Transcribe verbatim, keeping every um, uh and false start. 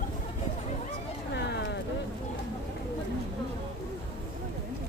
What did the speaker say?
하나, 둘.